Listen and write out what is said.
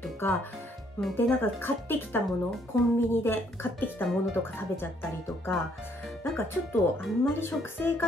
とか、で、なんか買ってきたもの、コンビニで買ってきたものとか食べちゃったりとか、なんかちょっとあんまり食生活